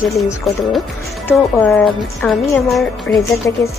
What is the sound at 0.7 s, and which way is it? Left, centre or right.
Speech, centre.